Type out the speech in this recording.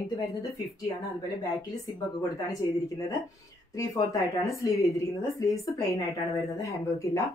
Length വരുന്നത് 50 ആണ്. അതുപോലെ ബാക്കിൽ സിബൊക്കെ കൊടുത്താണ് ചെയ്തിരിക്കുന്നത്. 3/4 ആയിട്ടാണ് സ്ലീവ് ചെയ്തിരിക്കുന്നത്. സ്ലീവ്സ് പ്ലെയിൻ ആയിട്ടാണ് വരുന്നത്, ഹാൻഡ് വർക്ക് ഇല്ല.